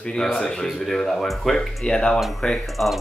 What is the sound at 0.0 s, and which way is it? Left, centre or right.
Speech, centre.